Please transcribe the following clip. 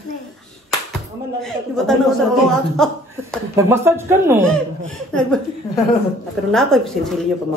Ibutan ako sa akong account. Nagmassage ka no? Pero na ako'y sinsilyo pa.